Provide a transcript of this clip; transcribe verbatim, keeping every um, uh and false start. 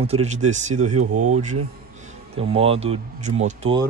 Motor de descida, o Hill Hold, tem o modo de motor.